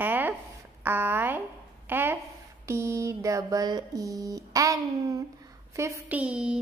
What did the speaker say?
F I F T E E N, 15.